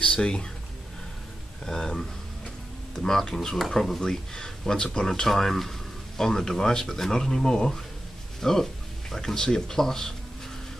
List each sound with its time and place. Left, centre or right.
0.0 s speech: centre
1.7 s speech: centre